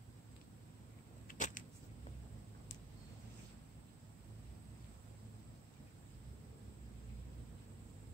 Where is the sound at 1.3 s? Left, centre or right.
Left.